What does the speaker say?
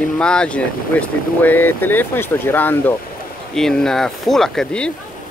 Immagine di questi due telefoni, sto girando in Full HD.